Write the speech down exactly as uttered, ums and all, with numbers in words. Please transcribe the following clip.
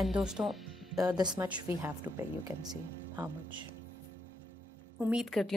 And दोस्तों, this much we have to pay, you can see how much. उम्मीद करती हूँ।